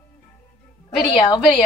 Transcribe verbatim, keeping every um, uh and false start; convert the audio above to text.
Video, video.